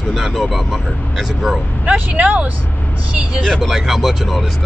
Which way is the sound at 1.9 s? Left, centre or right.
Right.